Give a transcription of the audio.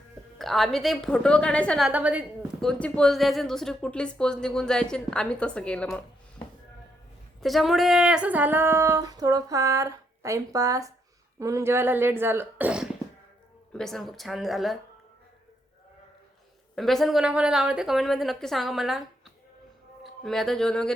आम्ही ते फोटो काढायच्या नादामध्ये कोणती पोज द्यायची आणि दुसरी कुठलीच पोज निघून जायची. आम्ही तसं केलं मग. त्याच्यामुळे असं झालं थोडंफार टाइमपास, म्हणून जेवायला लेट झालं. बेसन खूप छान झालं. बेसन कोणाकोणाला आवडते कमेंटमध्ये नक्की सांगा मला. मी आता जेवण वगैरे.